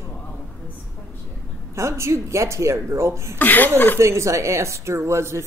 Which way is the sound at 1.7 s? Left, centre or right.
Right.